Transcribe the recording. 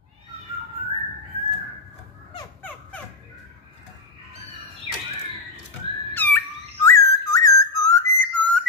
(no speech)